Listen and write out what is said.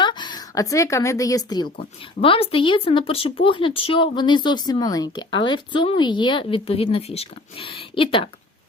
А це яка не дає стрілку. Вам здається, на перший погляд, що вони зовсім маленькі, але в цьому і є відповідна фішка. І так.